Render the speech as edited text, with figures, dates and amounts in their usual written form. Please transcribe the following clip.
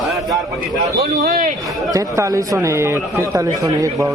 4301, 4301 ભાવ.